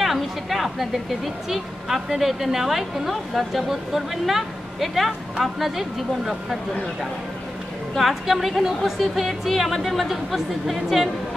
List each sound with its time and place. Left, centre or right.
0.0 s chatter: centre
1.5 s a woman's voice: centre
8.0 s a woman's voice: centre